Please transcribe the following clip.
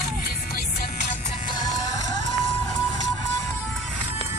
This place about to blow.